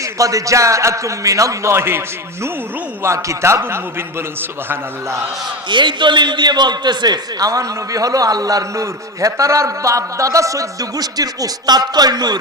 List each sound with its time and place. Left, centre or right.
0.0 s a man's voice: right
5.6 s a man's voice: right